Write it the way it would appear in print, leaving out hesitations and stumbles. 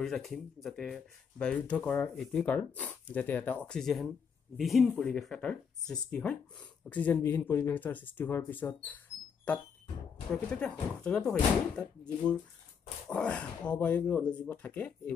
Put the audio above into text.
ৰাখিম, যাতে বায়ুৰুদ্ধ কৰাৰ এইটোৱেই কাৰণ, যাতে এটা অক্সিজেনবিহীন পৰিৱেশ এটাৰ সৃষ্টি হয়। অক্সিজেনবিহীন পৰিৱেশ এটাৰ সৃষ্টি হোৱাৰ পিছত তাত প্ৰকৃততে ঘটনাটো হয় কি, তাত যিবোৰ অবায়বীয় অণুজীৱ থাকে।